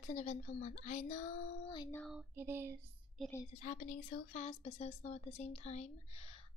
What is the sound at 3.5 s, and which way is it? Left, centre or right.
A woman's voice, left.